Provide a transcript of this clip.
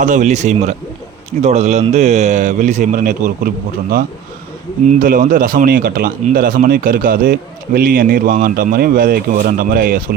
வெள்ளி செய்முறை. இதோட இதில் வந்து வெள்ளி செய்முறை நேற்று ஒரு குறிப்பு போட்டிருந்தோம். இதில் வந்து ரசமணியும் கட்டலாம். இந்த ரசமணி கருக்காது, வெள்ளியை நீர் வாங்கன்ற மாதிரியும் வேதைக்கும் வருன்ற மாதிரி ஐயா சொல்லி.